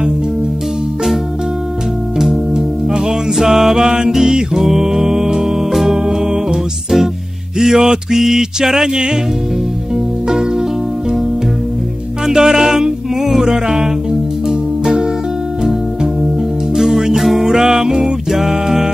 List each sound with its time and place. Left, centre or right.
2.1 s music: centre
3.7 s music: right
7.5 s a sound: centre
8.8 s music: right
12.3 s music: centre
16.7 s music: centre
17.6 s music: centre